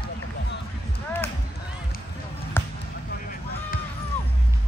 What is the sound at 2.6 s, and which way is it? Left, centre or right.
Basketball bounce, centre.